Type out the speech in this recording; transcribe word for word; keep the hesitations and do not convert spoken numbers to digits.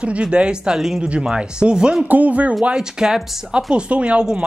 De dez, tá lindo demais. O Vancouver Whitecaps apostou em algo.